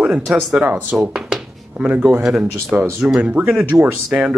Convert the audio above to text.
Go ahead and test it out. So I'm going to go ahead and just zoom in. We're going to do our standard.